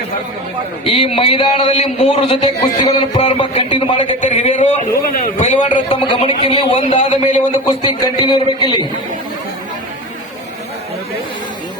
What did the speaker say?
ಈ ಮೈದಾನದಲ್ಲಿ ಮೂರು ಜೊತೆ ಕುಸ್ತಿಗಳನ್ನು ಪ್ರಾರಂಭ ಕಂಟಿನ್ಯೂ ಮಾಡಕತ್ತಾರೆ ಹಿರಿಯರು. ಪೈಲ್ವಾನ್ರ ತಮ್ಮ ಗಮನಕ್ಕಿರ್ಲಿ, ಒಂದಾದ ಮೇಲೆ ಒಂದು ಕುಸ್ತಿ ಕಂಟಿನ್ಯೂ ಇರಬೇಕಿಲ್ಲಿ.